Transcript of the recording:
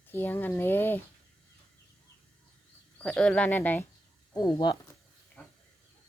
เถียงอันนี้ ข่อยเอิ้นลาแนวใดปู่บ่